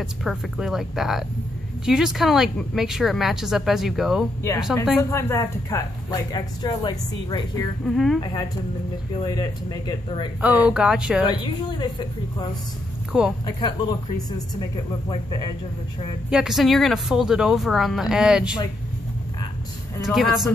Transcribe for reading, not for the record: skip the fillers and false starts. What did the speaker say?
Fits perfectly like that. Do you just kind of like make sure it matches up as you go? or something? Yeah, And sometimes I have to cut like extra, like see right here. I had to manipulate it to make it the right fit. Oh, gotcha. But usually they fit pretty close. Cool. I cut little creases to make it look like the edge of the tread. Yeah, because then you're going to fold it over on the edge. Like that. And to give it some